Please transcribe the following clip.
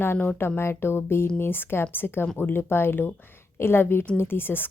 Tomato, beans, capsicum, ఉల్లిపాయలు ఇలా వీటిని.